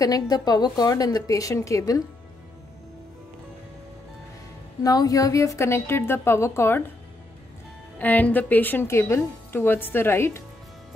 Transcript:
Connect the power cord and the patient cable. Now here we have connected the power cord and the patient cable towards the right.